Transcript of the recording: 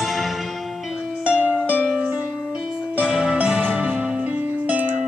(no speech)